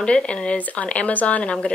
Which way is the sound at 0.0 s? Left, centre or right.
Left.